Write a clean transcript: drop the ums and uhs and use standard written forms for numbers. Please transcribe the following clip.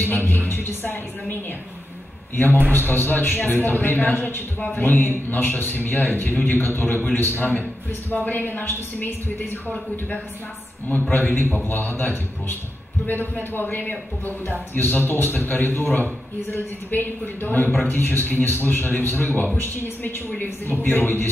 Велики чудеса и знамения. И я могу сказать, что это время кажа, че това време, мы, наша семья и те люди, которые были с нами, през това време нашето семейство и тези хора, които бяха с нас, мы провели по благодати просто. Проведохме това време по благодат. Из-за толстых коридоров И заради дебели коридори мы практически не слышали взрывов. Почти не сме чували взривове. Ну, первые